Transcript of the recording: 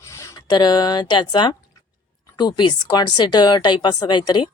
तर त्याचा 2 piece cord set type असं काहीतरी.